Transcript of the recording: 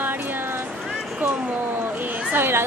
Como saber a